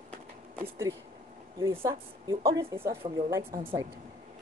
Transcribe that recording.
Is 3. You always insert from your right hand side.